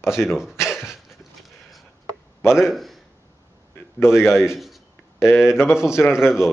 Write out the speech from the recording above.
Así no. ¿Vale? No digáis, no me funciona el Red.